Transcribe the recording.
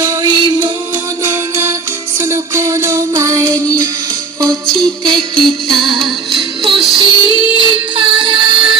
いものがその子の前に落ちてきた。欲しいから。